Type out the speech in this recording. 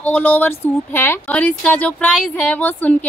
All over suit है और इसका जो प्राइस है वो सुन के।